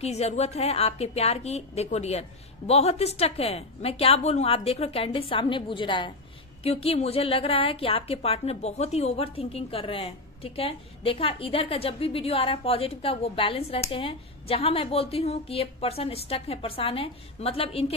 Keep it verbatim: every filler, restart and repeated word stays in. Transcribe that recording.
जरूरत है, आपके प्यार की। देखो डियर, बहुत स्टक है, मैं क्या बोलूं, आप देख रहे हो कैंडल सामने बुझ रहा है, क्योंकि मुझे लग रहा है कि आपके पार्टनर बहुत ही ओवर थिंकिंग कर रहे हैं, ठीक है। देखा इधर का जब भी वीडियो आ रहा है पॉजिटिव का, वो बैलेंस रहते हैं। जहां मैं बोलती हूँ कि ये पर्सन स्टक है, परेशान है, मतलब इनके।